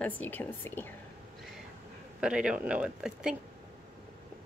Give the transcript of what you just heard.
As you can see. But I don't know what, I think.